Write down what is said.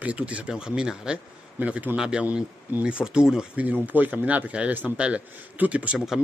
Perché tutti sappiamo camminare, a meno che tu non abbia un infortunio, che quindi non puoi camminare perché hai le stampelle, tutti possiamo camminare.